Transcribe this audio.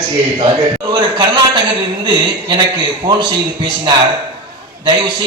ஒரு கர்நாடகத்திலிருந்து எனக்கு போன் செய்து பேசினார். தயவு.